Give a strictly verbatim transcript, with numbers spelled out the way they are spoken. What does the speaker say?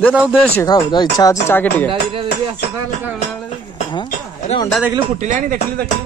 ଦେ ତାକୁ ଦେ, ସିଏ ଖାଉ, ତା ଇଚ୍ଛା ଅଛି ଚାକେ ଟିକେ। ହଁ। ଆରେ ଅଣ୍ଡା ଦେଖିଲୁ ଫୁଟିଲାଣି, ଦେଖିଲୁ ଦେଖିଲୁ।